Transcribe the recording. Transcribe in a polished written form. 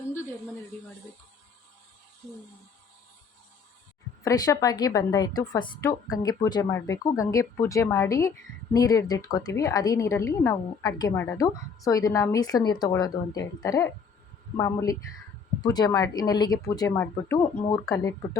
ಒಂದು ದೇವ್ರ ಮನೆ ರೆಡಿ ಮಾಡಬೇಕು. ಫ್ರೆಶ್ ಅಪ್ ಆಗಿ ಬಂದಾಯಿತು. ಫಸ್ಟು ಗಂಗೆ ಪೂಜೆ ಮಾಡಬೇಕು. ಗಂಗೆ ಪೂಜೆ ಮಾಡಿ ನೀರು ಹಿಡ್ದಿಟ್ಕೋತೀವಿ. ಅದೇ ನೀರಲ್ಲಿ ನಾವು ಅಡುಗೆ ಮಾಡೋದು. ಸೊ ಇದನ್ನು ಮೀಸಲು ನೀರು ತೊಗೊಳ್ಳೋದು ಅಂತ ಹೇಳ್ತಾರೆ. ಮಾಮೂಲಿ ಪೂಜೆ ಮಾಡಿ, ನೆಲ್ಲಿಗೆ ಪೂಜೆ ಮಾಡಿಬಿಟ್ಟು ಮೂರು ಕಲ್ಲಿಟ್ಬಿಟ್ಟು.